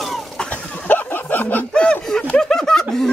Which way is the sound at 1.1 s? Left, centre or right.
Left.